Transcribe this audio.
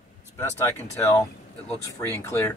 As best I can tell, it looks free and clear.